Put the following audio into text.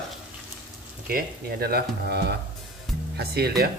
Okey, ni adalah hasil dia.